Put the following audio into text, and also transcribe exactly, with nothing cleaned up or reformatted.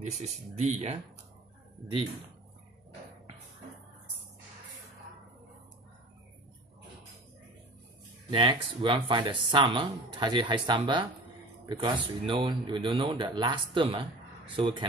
This is D, yeah? D. Next, we want to find the sum, uh, highest number, because we know we don't know the last term, uh, so we can.